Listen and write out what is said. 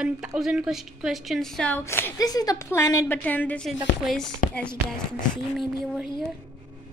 1000 questions. So this is the planet button, this is the quiz, as you guys can see maybe over here.